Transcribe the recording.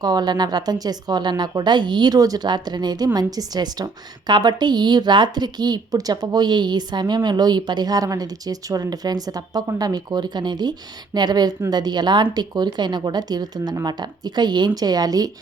చేసుకోవాలన్నా, వ్రతం చేసుకోవాలన్నా కూడా ఈ రోజు రాత్రి అనేది మంచి శ్రేష్టం. కాబట్టి ఈ రాత్రికి ఇప్పుడు చెప్పబోయే ఈ సమయంలో ఈ పరిహారం అనేది చేసి చూడండి ఫ్రెండ్స్. తప్పకుండా మీ కోరిక అనేది నెరవేరుతుంది. అది ఎలాంటి కోరిక అయినా కూడా తీరుతుందన్నమాట. ఇక ఏం చేయాలి?